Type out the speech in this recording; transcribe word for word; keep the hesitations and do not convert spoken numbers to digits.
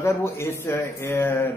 अगर वो इस।